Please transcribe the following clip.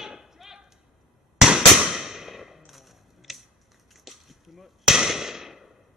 Too much.